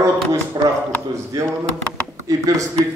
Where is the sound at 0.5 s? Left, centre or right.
Right.